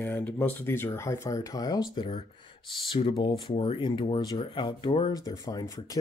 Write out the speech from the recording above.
And most of these are Hifire tiles that are suitable for indoors or outdoors. They're fine for kids.